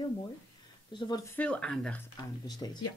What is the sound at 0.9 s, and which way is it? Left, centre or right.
Speech, centre.